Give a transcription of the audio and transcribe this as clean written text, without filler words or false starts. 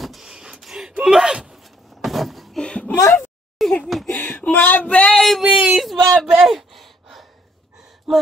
My babies, my baby.